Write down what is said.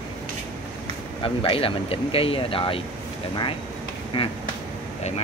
37 là mình chỉnh cái đời máy ha, đời máy.